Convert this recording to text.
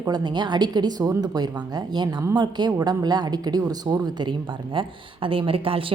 குழந்தைங்க அடிக்கடி சோர்ந்து போயிடுவாங்க. ஏன் நமக்கே உடம்புல அடிக்கடி ஒரு சோர்வு தெரியும் பாருங்கள். அதே மாதிரி கால்சியம்.